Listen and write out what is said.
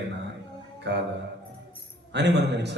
కాదా అని మనం ఒకసారి.